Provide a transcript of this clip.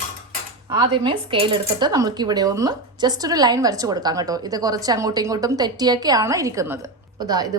ആദ്യമേ സ്കെയിൽ എടുത്തിട്ട് നമുക്കിവിടെ ഒന്ന് ജസ്റ്റ് ഒരു ലൈൻ വരച്ചു കൊടുക്കാം കേട്ടോ. ഇത് കുറച്ച് അങ്ങോട്ടും ഇങ്ങോട്ടും തെറ്റിയൊക്കെയാണ് ഇരിക്കുന്നത്. അപ്പോൾ ഇത്.